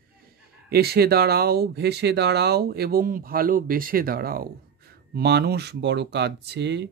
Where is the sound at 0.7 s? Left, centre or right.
Right.